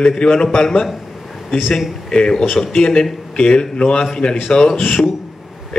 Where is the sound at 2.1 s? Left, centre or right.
Left.